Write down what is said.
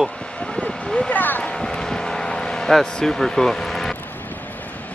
That's super cool.